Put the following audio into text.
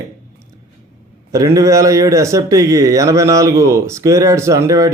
2007 ఎస్ఎఫ్టీకి 84 square yards undivided.